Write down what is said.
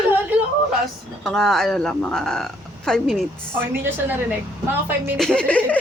Ilang oras? Mga ano lang, mga 5 minutes. Oh, hindi niyo siya narinig. Mga 5 minutes narinig.